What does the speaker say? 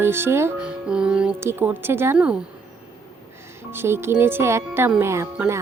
এসে কি করছে জানো? সেই কিনেছে একটা ম্যাপ, মানে।